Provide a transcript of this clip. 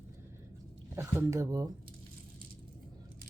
এখন দেব।